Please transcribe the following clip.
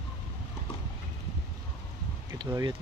Que todavía